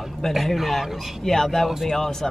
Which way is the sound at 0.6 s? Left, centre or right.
Centre.